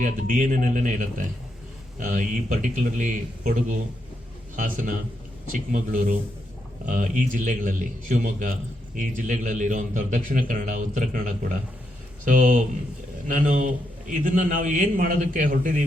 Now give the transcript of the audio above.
ಅದು DNAನಲ್ಲೇ ಇರುತ್ತೆ. ಈ ಪರ್ಟಿಕ್ಯುಲರ್ಲಿ ಕೊಡಗು, ಹಾಸನ, ಚಿಕ್ಕಮಗಳೂರು, ಈ ಜಿಲ್ಲೆಗಳಲ್ಲಿ, ಶಿವಮೊಗ್ಗ, ಈ ಜಿಲ್ಲೆಗಳಲ್ಲಿ ಇರುವಂಥ, ದಕ್ಷಿಣ ಕನ್ನಡ, ಉತ್ತರ ಕನ್ನಡ ಕೂಡ. ಸೊ ನಾನು ಇದನ್ನು ನಾವು ಏನು ಮಾಡೋದಕ್ಕೆ ಹೊರಟಿದ್ದೀವಿ.